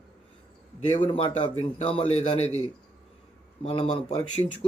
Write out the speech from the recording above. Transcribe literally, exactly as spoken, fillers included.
దేవుని మాట వింటున్నామా లేదా అనేది మనం మనం పరీక్షించుకు.